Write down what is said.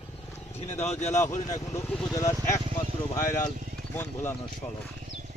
ঝিনাইদহ জেলা হরিণাকুণ্ড উপজেলার একমাত্র ভাইরাল মন ভোলানোর সড়ক।